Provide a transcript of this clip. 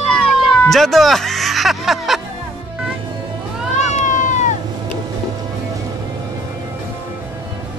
Jatuh.